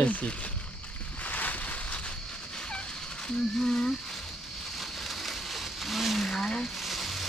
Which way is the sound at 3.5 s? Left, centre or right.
Centre.